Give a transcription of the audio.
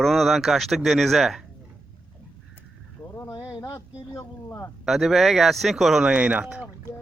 Koronadan kaçtık denize. Koronaya inat geliyor bunlar. Hadi be, gelsin koronaya inat. Ah.